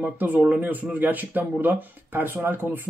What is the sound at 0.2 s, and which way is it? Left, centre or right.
Speech, right.